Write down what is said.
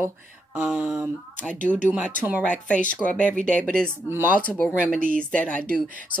I do my turmeric face scrub every day, but it's multiple remedies that I do. So